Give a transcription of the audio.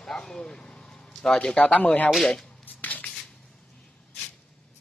80. Rồi chiều cao 80 ha quý vị.